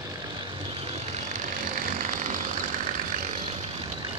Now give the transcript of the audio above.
(no speech)